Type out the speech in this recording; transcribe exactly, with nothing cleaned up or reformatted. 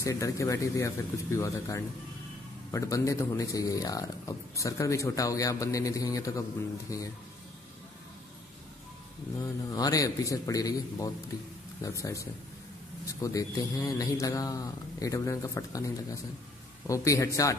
से डर के बैठी थी या फिर कुछ भी हुआ था कारण, बट बंदे तो होने चाहिए यार। अब सर्कल भी छोटा हो गया, अब बंदे नहीं दिखेंगे तो कब दिखेंगे? ना ना, अरे पीछे पड़ी रही है बहुत बुरी लेफ्ट साइड से। इसको देते हैं, नहीं लगा, A W N का फटका नहीं लगा sir. O P headshot.